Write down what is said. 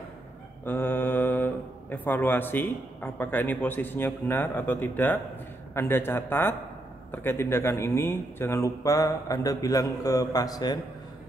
Evaluasi apakah ini posisinya benar atau tidak. Anda catat terkait tindakan ini. Jangan lupa Anda bilang ke pasien.